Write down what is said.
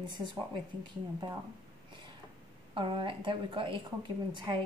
This is what we're thinking about. All right, that we've got equal give and take.